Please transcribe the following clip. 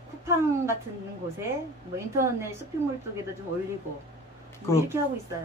쿠팡 같은 곳에 뭐 인터넷 쇼핑몰 쪽에도 좀 올리고 뭐 이렇게 하고 있어요.